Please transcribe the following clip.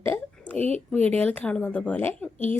ഈ വീഡിയോയിൽ കാണുന്നത് പോലെ ഈ